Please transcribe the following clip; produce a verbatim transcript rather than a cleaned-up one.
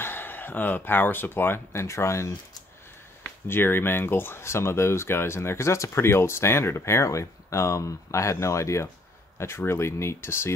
Uh, power supply and try and gerrymangle some of those guys in there, because that's a pretty old standard apparently. Um, I had no idea. That's really neat to see.